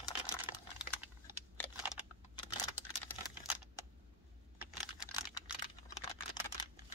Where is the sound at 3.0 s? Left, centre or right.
Centre.